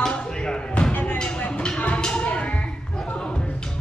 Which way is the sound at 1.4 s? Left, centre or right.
Left.